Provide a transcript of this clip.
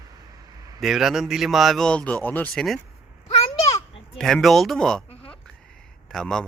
Devran'ın dili mavi oldu. Onur senin? Pembe. Pembe oldu mu? Tamam.